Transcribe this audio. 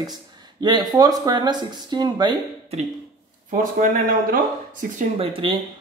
6. A 4 ஸ்கொயர்னா 16 by 3. 4 ஸ்கொயர்னா என்ன வந்துடும்? 16 by 3.